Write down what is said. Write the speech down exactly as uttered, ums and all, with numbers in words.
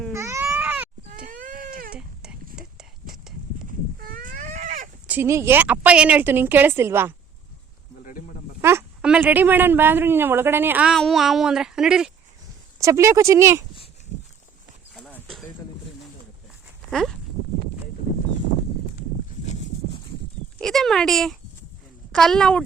ಚಿನ್ನಿಗೆ ಅಪ್ಪ ಏನು ಹೇಳ್ತು ನಿಂಗೆ ಕೇಳಿಸ್ತಿಲ್ವಾ? Ready madam. ಹಾಂ, ಆಮೇಲೆ ರೆಡಿ ಮಾಡೋಣ ಬಾ ಅಂದ್ರು ನೀನು ಒಳಗಡೆನೆ ಆ ಹ್ಞೂ ಆ ಹ್ಞೂ ಅಂದ್ರೆ. ನಡೀರಿ, ಚಪ್ಪಲಿ ಹಾಕು ಚಿನ್ನಿ. ಹಾಂ, ಇದೇ ಮಾಡಿ ಕಲ್ನ.